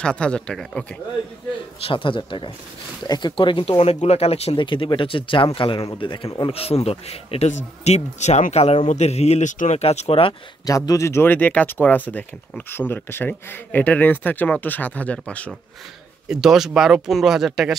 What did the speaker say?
7000 টাকায়। ওকে, 7000 টাকায়। তো এক এক করে কিন্তু অনেকগুলো কালেকশন দেখিয়ে দেবো। এটা হচ্ছে জাম কালারের মধ্যে দেখেন অনেক সুন্দর। এটা হচ্ছে ডিপ জাম কালারের মধ্যে রিয়েল স্টোনের কাজ করা, জাদুজি জড়ি দিয়ে কাজ করা আছে। দেখেন অনেক সুন্দর একটা শাড়ি। এটার রেঞ্জ থাকছে মাত্র 7500। 10, 12, 15 হাজার টাকার।